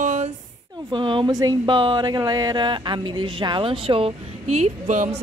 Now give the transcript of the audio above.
Então vamos embora, galera. A Mili já lanchou e vamos.